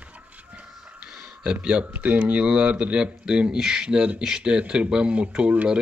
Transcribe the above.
Hep yaptığım, yıllardır yaptığım işler işte tırban motorları.